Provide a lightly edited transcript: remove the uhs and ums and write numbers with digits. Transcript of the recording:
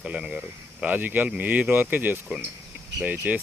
కళ్యాణ్ గారు, రాజకీయాలు మీరు వరకే చేసుకోండి దయచేసి.